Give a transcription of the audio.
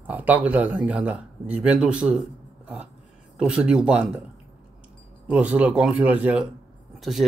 啊，大哥大，你看到里边都是六瓣的。如果是了光绪那些这些。